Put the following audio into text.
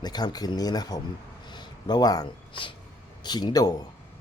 ในค่ำคืนนี้นะผม ระหว่าง ขิงโด